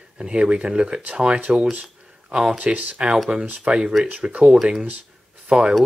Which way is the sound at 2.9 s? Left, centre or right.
Right.